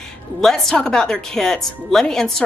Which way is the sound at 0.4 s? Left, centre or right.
Centre.